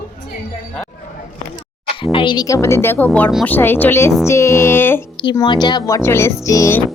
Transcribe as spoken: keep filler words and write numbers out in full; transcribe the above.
আর এদিকে আমাদের দেখো বরমশাই চলে এসছে, কি মজা, বর চলে এসছে।